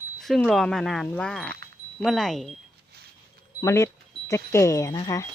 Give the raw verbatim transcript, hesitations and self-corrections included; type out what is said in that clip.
ซึ่งรอมานานว่าเมื่อไหร่ เมล็ดจะแก่นะคะ